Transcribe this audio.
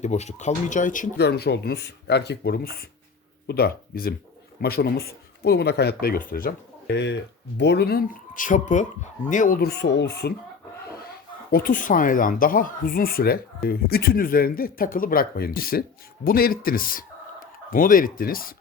Boşluk kalmayacağı için görmüş olduğunuz erkek borumuz. Bu da bizim maşonumuz. Bunu buna kaynatmayı göstereceğim. Borunun çapı ne olursa olsun 30 saniyeden daha uzun süre ütün üzerinde takılı bırakmayın. Bunu erittiniz. Bunu da erittiniz.